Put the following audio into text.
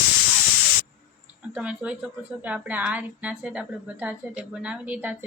તમે જોઈ શકો છો કે આપણે આ રીતના છે તે આપણે બધા છે તે બનાવી લીધા છે.